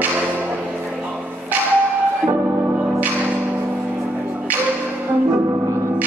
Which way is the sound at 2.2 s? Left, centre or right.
Right.